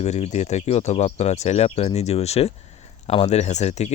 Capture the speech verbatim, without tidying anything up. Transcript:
দিয়ে থাকি, অথবা আপনারা চাইলে আপনারা নিজে বসে আমাদের হ্যাচারি থেকে।